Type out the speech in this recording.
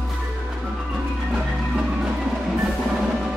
(no speech)